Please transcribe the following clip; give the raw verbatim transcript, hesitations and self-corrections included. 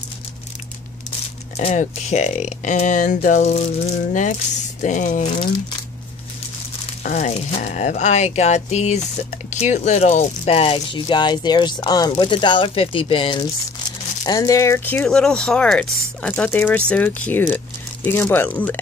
Okay, and the next thing I have, I got these cute little bags, you guys. There's um with the dollar fifty bins, and they're cute little hearts. I thought they were so cute. You can put